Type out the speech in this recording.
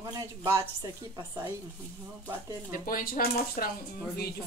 Quando a gente bate isso aqui pra sair, não vou bater não. Depois a gente vai mostrar um vídeo.